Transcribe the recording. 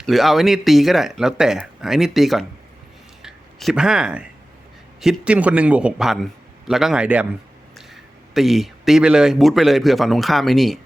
หรือเอาไอ้นี่ตีก็ได้ แล้วแต่ไอ้นี่ตีก่อน15ฮิตจิ้มคนหนึ่งบวก6,000แล้วก็หงาย dam ตี ตีไปเลย boost ไปเลยเผื่อฝั่งตรงข้ามไอ้นี่